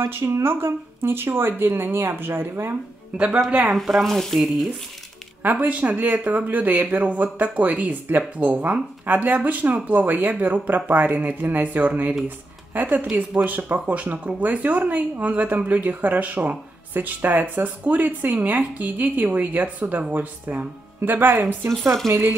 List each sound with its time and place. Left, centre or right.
0.0 s speech: right
3.2 s speech: right
4.0 s sizzle: centre
5.4 s speech: right
22.0 s speech: centre